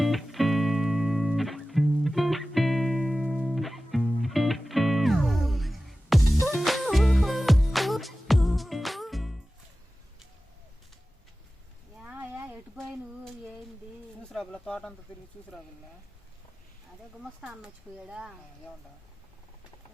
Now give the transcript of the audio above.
Yeah ఎటు పోయి నువ్వు ఏంది? చూసిరా పిల్ల, తోట అంతా తిరిగి చూసిరా పిల్ల. అదే గుమస్తా అన్న వచ్చిపోయాడా? ఏమంటా?